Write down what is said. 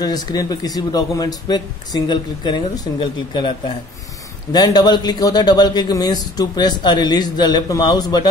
Screen पे किसी भी डॉक्यूमेंट्स पे सिंगल क्लिक करेंगे तो सिंगल क्लिक कराता है। Then double click होता है। Double click means to press or release the left mouse button.